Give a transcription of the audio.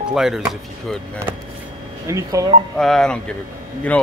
Lighters if you could, man. Any color? I don't give it. You know.